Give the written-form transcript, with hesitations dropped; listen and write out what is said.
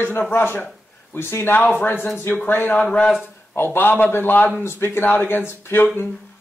Of Russia. We see now, for instance, Ukraine unrest, Obama, bin Laden speaking out against Putin.